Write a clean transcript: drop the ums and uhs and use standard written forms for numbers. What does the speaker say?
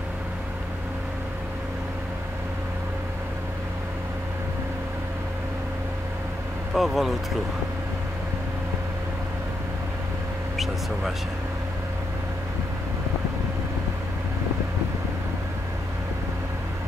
Powolutku przesuwa się.